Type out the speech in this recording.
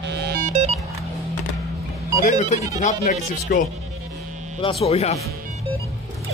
I don't even think you could have negative score, but that's what we have.